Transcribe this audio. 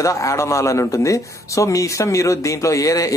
Add on all అని ఉంటుంది. So మీ ఇష్టం, మీరు దీంట్లో ఏ